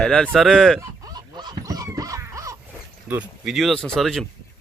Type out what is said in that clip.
Helal sarı. Dur. Videodasın sarıcım.